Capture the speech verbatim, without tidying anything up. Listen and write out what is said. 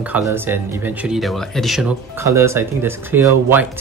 Colors, and eventually there were like additional colors. I think there's clear white.